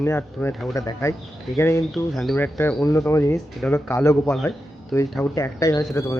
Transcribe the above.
আর তোমাদের ঠাকুরটা দেখাই। এখানে কিন্তু শান্তিপুরের একটা অন্যতম জিনিস, সেটা হলো কালো গোপাল হয়। তো এই ঠাকুরটা একটাই হয়, সেটা তোমাদের।